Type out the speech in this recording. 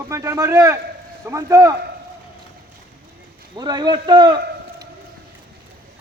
Maintain ಮಾಡ್ರಿ ಸುಮಂತ. 350.